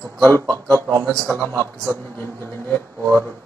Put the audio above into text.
तो कल पक्का प्रॉमिस, कल हम आपके साथ में गेम खेलेंगे और।